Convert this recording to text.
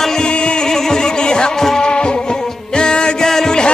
طليقها. يا قالوا لها.